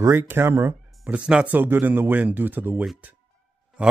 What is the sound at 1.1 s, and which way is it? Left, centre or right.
Speech, centre.